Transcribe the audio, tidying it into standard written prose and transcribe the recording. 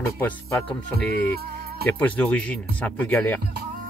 Le poste, pas comme sur les postes d'origine, c'est un peu galère.